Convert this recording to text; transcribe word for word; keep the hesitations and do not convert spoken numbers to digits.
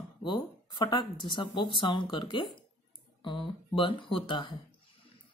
वो फटाक जैसा पॉप साउंड करके बर्न होता है।